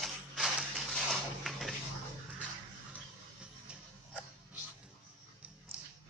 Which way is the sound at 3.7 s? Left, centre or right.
Centre.